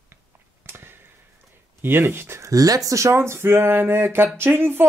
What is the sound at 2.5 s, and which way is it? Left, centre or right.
Speech, right.